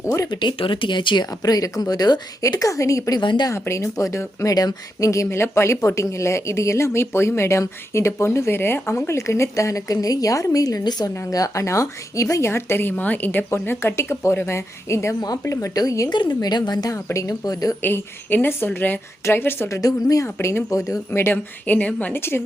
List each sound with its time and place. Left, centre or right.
0.3 s speech: left
1.4 s speech: left
2.4 s speech: left
3.2 s speech: left
3.5 s speech: left
15.2 s speech: left
16.3 s a woman's voice: left
16.9 s speech: left
17.8 s speech: left
20.2 s speech: left
21.1 s speech: left